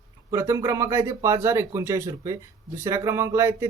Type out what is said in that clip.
प्रथम क्रमांक आहे ते 5039 रुपये, दुसऱ्या क्रमांकाला आहे ते.